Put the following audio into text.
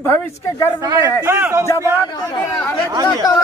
भविष्य के गर्भ में है। जवाब।